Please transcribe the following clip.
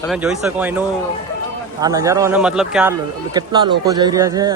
તમે જોઈ શકો એનું આ નજારો અને મતલબ કે આ કેટલા લોકો જઈ રહ્યા છે.